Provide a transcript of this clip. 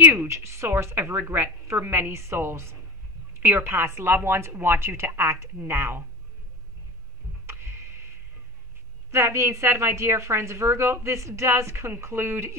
Huge source of regret for many souls. Your past loved ones want you to act now. That being said, my dear friends Virgo, this does conclude